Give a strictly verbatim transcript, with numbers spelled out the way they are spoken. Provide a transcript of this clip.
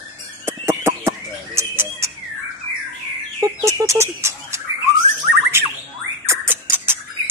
ปุ๊บปุ๊บปุ๊บปุ๊บ